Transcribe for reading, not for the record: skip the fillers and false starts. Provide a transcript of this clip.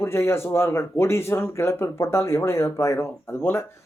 ஐயா சொல்வார்கள், கோடீஸ்வரன் இழப்பு ஏற்பட்டால் எவ்வளோ இழப்பாயிரும். அதுபோல்.